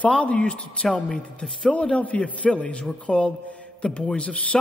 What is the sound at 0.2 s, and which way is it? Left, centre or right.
A man's voice, left.